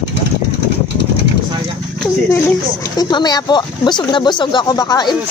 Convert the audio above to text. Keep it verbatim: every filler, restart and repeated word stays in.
Ang bilis. Mamaya po, busog na busog ako baka.